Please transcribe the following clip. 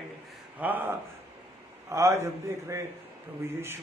हाँ, आज हम देख रहे हैं प्रभु यीशु।